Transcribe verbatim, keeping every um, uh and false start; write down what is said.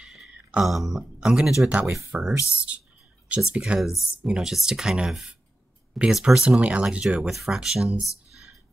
Um, I'm gonna do it that way first, just because, you know, just to kind of, because personally I like to do it with fractions.